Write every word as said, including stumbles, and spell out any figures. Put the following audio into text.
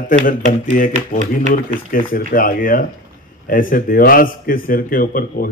बनती है कि कोहिनूर किसके सिर पे आ गया, ऐसे देवास के सिर के ऊपर।